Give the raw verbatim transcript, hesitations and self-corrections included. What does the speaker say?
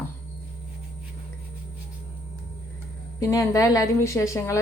പിന്നെ എന്താ എല്ലാവരും വിശേഷങ്ങൾ?